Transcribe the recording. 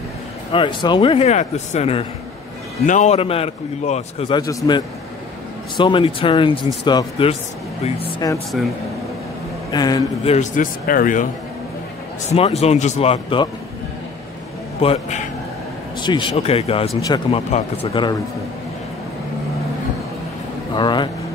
All right, so we're here at the center. Now automatically lost because I just met so many turns and stuff. There's the Samson and there's this area. SmartZone just locked up. But, sheesh, okay guys, I'm checking my pockets. I got everything. All right.